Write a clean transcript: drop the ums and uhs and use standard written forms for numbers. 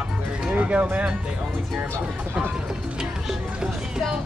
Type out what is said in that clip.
There you go, man. They only care about.